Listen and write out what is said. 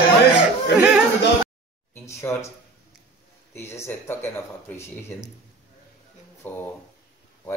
In short, this is a token of appreciation for.